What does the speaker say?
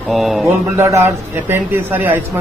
Gall bladder, appendix ari Ayushman.